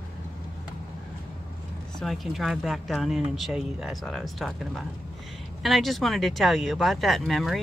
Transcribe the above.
So I can drive back down in and show you guys what I was talking about. And I just wanted to tell you about that memory.